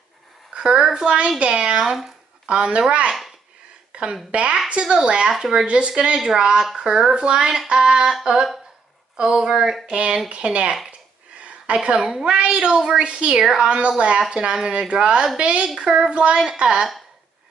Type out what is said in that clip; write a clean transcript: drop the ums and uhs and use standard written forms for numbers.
Curved line down on the right. Come back to the left, and we're just going to draw a curved line up, over, and connect. I come right over here on the left, and I'm going to draw a big curved line up.